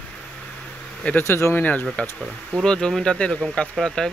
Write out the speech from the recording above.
এটা হচ্ছে জমিনে আসবে কাজ করা, পুরো জমিটাতে এরকম কাজ করা থাকবে।